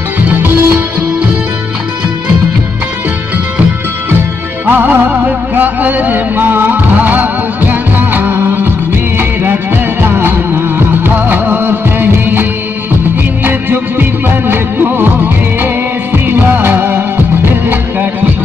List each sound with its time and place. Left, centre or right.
0.3 s music: right
4.6 s music: right
10.0 s music: right
15.6 s music of bollywood: right